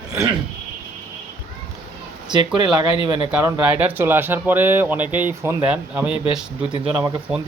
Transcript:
Check করে লাগাই নেবেন, কারণ রাইডার চলে আসার পরে অনেকেই ফোন দেন। আমি বেশ 2-3 জন আমাকে ফোন।